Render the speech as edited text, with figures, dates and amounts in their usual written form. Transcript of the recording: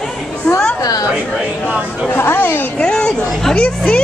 Huh? Hi, good. What do you see?